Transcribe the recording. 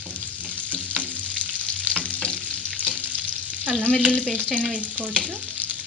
అల్లం వెల్లుల్లి పేస్ట్ అయినా వేసుకోవచ్చు.